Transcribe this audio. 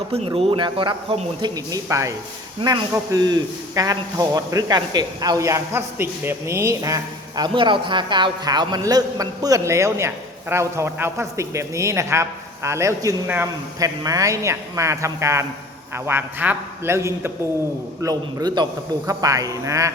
เพิ่งรู้นะก็รับข้อมูลเทคนิคนี้ไป นั่นก็คือการถอดหรือการเกะเอายางพลาสติกแบบนี้นะเมื่อเราทากาวขาวมันเลอะมันเปื้อนแล้วเนี่ยเราถอดเอาพลาสติกแบบนี้นะครับแล้วจึงนำแผ่นไม้เนี่ยมาทำการวางทับแล้วยิงตะปูลมหรือตอกตะปูเข้าไปนะ